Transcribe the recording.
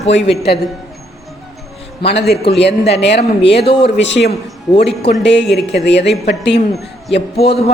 போய்விட்டது. மனதிற்குள் எந்த நேரமும் ஏதோ ஒரு விஷயம் ஓடிக்கொண்டே இருக்கிறது. எதை பற்றியும் எப்போது.